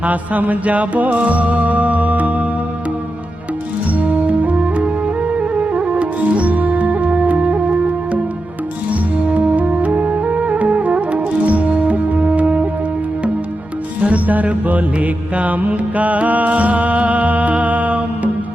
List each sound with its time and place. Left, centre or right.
0.0 s music: right
3.9 s music: right
14.0 s music: right